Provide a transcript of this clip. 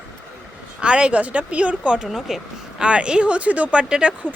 2.5 গজ, এটা pure cotton, ওকে। আর এই হচ্ছে দোপাট্টাটা, খুব।